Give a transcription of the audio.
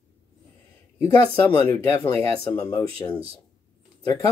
You got someone who definitely has some emotions. They're coming.